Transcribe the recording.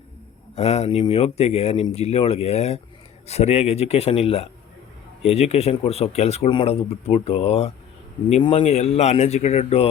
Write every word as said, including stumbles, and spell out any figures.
ಹಾಂ, ನಿಮ್ಮ ಯೋಗ್ಯತೆಗೆ ನಿಮ್ಮ ಜಿಲ್ಲೆ ಒಳಗೆ ಸರಿಯಾಗಿ ಎಜುಕೇಷನ್ ಇಲ್ಲ. ಎಜುಕೇಷನ್ ಕೊಡಿಸೋ ಕೆಲ್ಸಗಳು ಮಾಡೋದು ಬಿಟ್ಬಿಟ್ಟು ನಿಮ್ಮಂಗೆ ಎಲ್ಲ ಅನ್ಎಜುಕೇಟೆಡ್ಡು.